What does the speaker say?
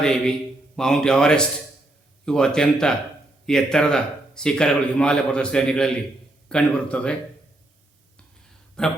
ದೇವಿ, Mount Everest ಇವು ಅತ್ಯಂತ ಎತ್ತರದ ಶಿಖರಗಳು ಹಿಮಾಲಯ ಪರ್ವತ ಶ್ರೇಣಿಗಳಲ್ಲಿ ಕಂಡುಬರುತ್ತವೆ.